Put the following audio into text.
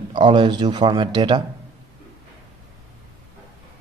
Always do format data.